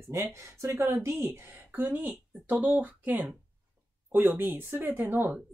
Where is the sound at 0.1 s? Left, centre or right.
Right.